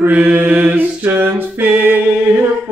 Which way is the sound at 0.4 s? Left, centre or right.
Right.